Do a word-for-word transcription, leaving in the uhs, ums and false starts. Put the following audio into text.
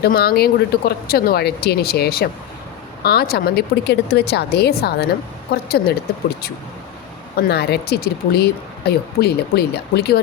മാങ്ങയും കൂടി ഇട്ട് കുറച്ചൊന്ന് വഴറ്റിയതിന് ശേഷം ആ ചമ്മന്തിപ്പൊടിക്കെടുത്ത് വെച്ച അതേ സാധനം കുറച്ചൊന്നെടുത്ത് പൊടിച്ചു. ഒന്ന് അരച്ച് ഇച്ചിരി പുളി, അയ്യോ പുളിയില്ല പുളിയില്ല പുളിക്ക്.